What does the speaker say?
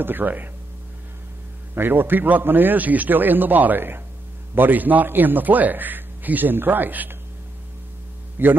The tray. Now, you know where Pete Ruckman is? He's still in the body, but he's not in the flesh. He's in Christ. You're